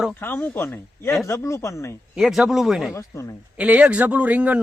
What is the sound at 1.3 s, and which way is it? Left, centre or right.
Speech, left.